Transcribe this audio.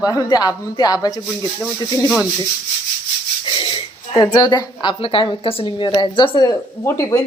म्हणते आबाचे गुण घेतले म्हणते तिने म्हणते. तर जाऊ द्या, आपलं काय माहित कसं निघणार आहे. जसं मोठी बहीण.